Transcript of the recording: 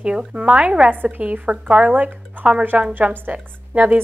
You my recipe for garlic Parmesan drumsticks. Now these